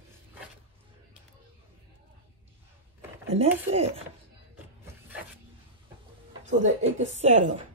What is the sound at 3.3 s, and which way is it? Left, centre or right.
Speech, centre.